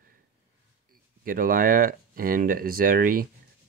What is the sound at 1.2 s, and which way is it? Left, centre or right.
Speech, right.